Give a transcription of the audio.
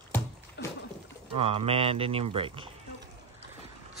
Oh man, didn't even break.